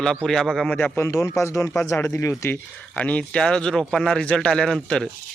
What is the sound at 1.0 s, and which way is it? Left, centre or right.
Speech, left.